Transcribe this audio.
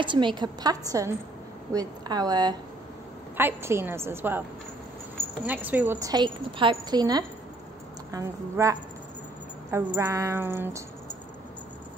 To make a pattern with our pipe cleaners as well. Next we will take the pipe cleaner and wrap around.